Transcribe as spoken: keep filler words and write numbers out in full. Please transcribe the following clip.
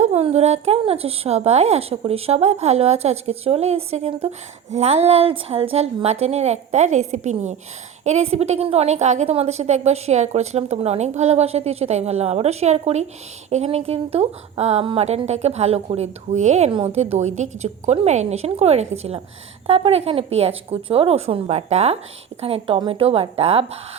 বন্ধুরা, কেমন আছো সবাই? আশা করি সবাই ভালো আছো। আজকে চলে এসেছে কিন্তু লাল লাল ঝাল ঝাল মাটনের একটা রেসিপি নিয়ে। এই রেসিপিটা কিন্তু অনেক আগে তোমাদের সাথে একবার শেয়ার করেছিলাম, তোমরা অনেক ভালোবাসা দিয়েছো, তাই ভাবলাম আবারও শেয়ার করি। এখানে কিন্তু মাটনটাকে ভালো করে ধুয়ে এর মধ্যে দই দিয়ে কিছুক্ষণ ম্যারিনেশন করে রেখেছিলাম। তারপর এখানে পেঁয়াজ কুচো, রসুন বাটা, এখানে টমেটো বাটা।